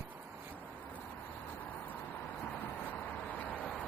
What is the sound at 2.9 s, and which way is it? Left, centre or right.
Vehicle, left.